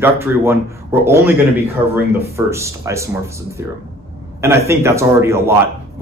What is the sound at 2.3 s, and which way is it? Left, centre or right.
A man's voice, centre.